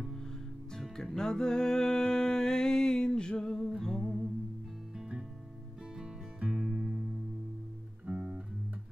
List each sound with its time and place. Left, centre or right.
0.7 s music: centre
6.6 s music: centre
8.1 s music: right